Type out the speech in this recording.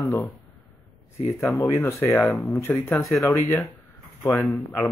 Si están moviéndose a mucha distancia de la orilla, pues a lo